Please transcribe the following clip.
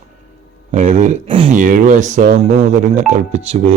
അതായത് 7 വയസ്സാകുമ്പോൾ മുതൽ കളിപ്പിച്ച്.